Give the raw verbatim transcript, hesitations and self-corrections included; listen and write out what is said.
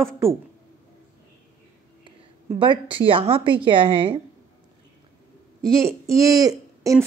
Of two. But यहाँ पे क्या है, ये ये इन।